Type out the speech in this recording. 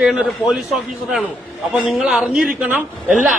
ചെയ്യുന്ന ഒരു പോലീസ് ഓഫീസറാണ്. അപ്പൊ നിങ്ങൾ അറിഞ്ഞിരിക്കണം. എല്ലാ.